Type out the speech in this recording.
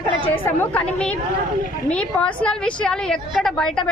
అక్కడ చేసాము. కానీ మీ పర్సనల్ విషయాలు ఎక్కడ బయట.